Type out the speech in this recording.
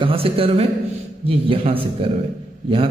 कहाँ से कर्व है, ये यहाँ से कर्व है, यहाँ।